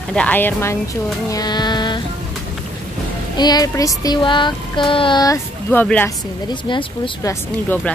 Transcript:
Ada air mancurnya. Ini ada peristiwa ke-12 nih. Tadi 9, 10, 11, ini 12.